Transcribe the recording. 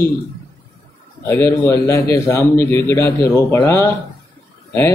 अगर वो अल्लाह के सामने गिड़गिड़ा के रो पड़ा है।